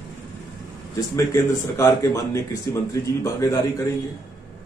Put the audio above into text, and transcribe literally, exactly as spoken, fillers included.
जिसमें केंद्र सरकार के माननीय कृषि मंत्री जी भी भागीदारी करेंगे।